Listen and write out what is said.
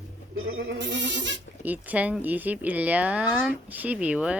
2021년 12월.